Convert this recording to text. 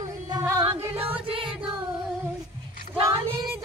লাগলো যে দোল, জলে।